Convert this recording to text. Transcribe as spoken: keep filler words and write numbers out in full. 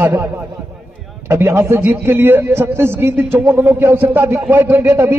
अब यहां से जीत के लिए छत्तीस गेंद चौवन रनों की आवश्यकता। Required run rate अभी।